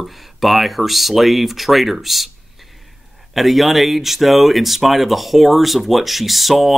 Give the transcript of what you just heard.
by her slave traders. At a young age, though, in spite of the horrors of what she saw